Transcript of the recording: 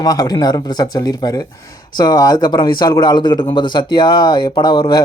அப்படின்னு அருண் பிரசாத் சொல்லியிருப்பார். ஸோ அதுக்கப்புறம் விஷால் கூட அழுதுகிட்டு இருக்கும்போது சத்யா எப்படா வருவ?